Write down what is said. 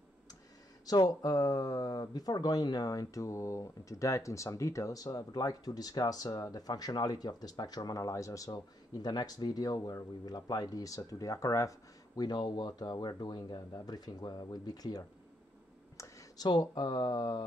So before going into that in some details, I would like to discuss the functionality of the spectrum analyzer. So in the next video, where we will apply this to the HackRF, we know what we're doing and everything will be clear. So